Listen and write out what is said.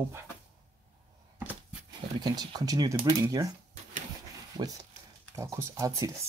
Hope that we can continue the breeding here with Dorcus Alcides.